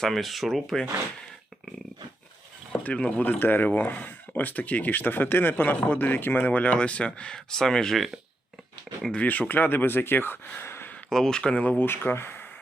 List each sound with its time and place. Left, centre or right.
0.0 s speech: centre
2.7 s speech: left
3.3 s speech: left; by 8.1 s centre
9.1 s speech: left
10.6 s a sound: left
11.1 s speech: centre
11.8 s speech: left